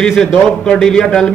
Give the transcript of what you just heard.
से दो कॉर्डेलिया।